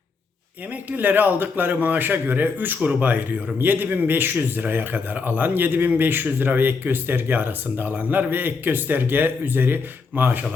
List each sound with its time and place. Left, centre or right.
0.7 s a man's voice: right